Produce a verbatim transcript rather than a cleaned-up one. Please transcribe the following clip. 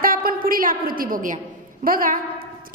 आता आपण पुढील आकृती बघूया. बघा.